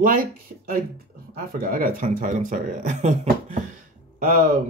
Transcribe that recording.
Like, I forgot, I got tongue-tied, I'm sorry.